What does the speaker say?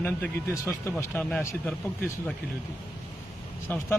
अनंत गीते स्वस्थ बसणार नाही अशी दर्पक्ती सुद्धा केली होती. संस्थान.